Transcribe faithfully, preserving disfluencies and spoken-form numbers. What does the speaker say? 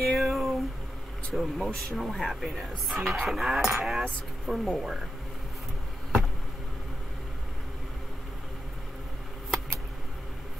You to emotional happiness. You cannot ask for more.